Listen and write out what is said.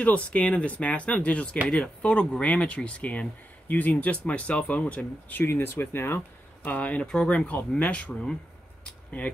Digital scan of this mask, not a digital scan, I did a photogrammetry scan using just my cell phone, which I'm shooting this with now, in a program called Meshroom. I